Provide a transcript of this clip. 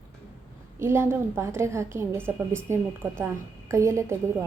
ಇಲ್ಲಾಂದರೆ ಒಂದು ಪಾತ್ರೆಗೆ ಹಾಕಿ ಹಂಗೆ ಸ್ವಲ್ಪ ಬಿಸಿನೀರು ಮುಟ್ಕೋತಾ ಕೈಯಲ್ಲೇ ತೆಗೆದ್ರು.